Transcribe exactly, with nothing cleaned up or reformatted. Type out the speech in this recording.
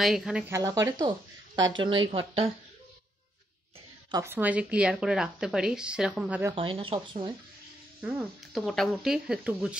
এখানে খেলা করে তো, তার জন্য এই ঘরটা সবসময় যে ক্লিয়ার করে রাখতে পারি সেরকমভাবে হয় না সবসময়। হুম, তো মোটামুটি একটু গুছিয়ে।